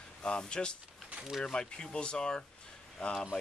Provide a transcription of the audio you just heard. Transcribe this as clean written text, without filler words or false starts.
Just where my pupils are, my